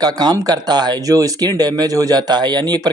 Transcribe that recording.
का काम करता है। जो स्किन डैमेज हो जाता है, यानी एक।